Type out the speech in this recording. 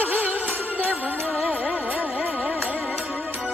힘 때문에.